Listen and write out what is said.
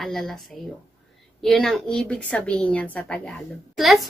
Alala sa'yo. Yun ang ibig sabihin niyan sa Tagalog. Let's